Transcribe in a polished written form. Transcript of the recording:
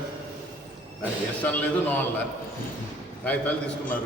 దానికి ఎస్ అనలేదు, నో అనలే. కాగితాలు తీసుకున్నారు.